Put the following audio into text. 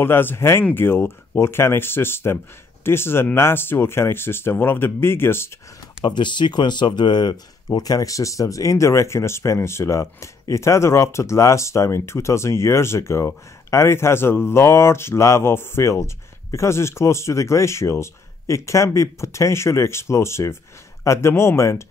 As Hengill volcanic system. This is a nasty volcanic system, one of the biggest of the sequence of the volcanic systems in the Reykjanes Peninsula. It had erupted last time in 2000 years ago, and it has a large lava field. Because it's close to the glaciers, it can be potentially explosive. At the moment,